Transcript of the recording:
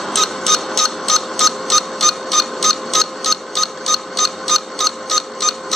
(no speech)